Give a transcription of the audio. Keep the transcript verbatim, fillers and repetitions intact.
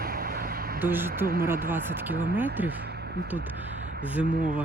До Житомира двадцять кілометрів. Ну, тут зимова.